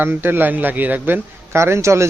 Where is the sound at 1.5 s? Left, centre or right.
Right.